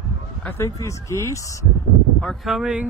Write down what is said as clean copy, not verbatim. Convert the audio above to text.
I think these geese are coming.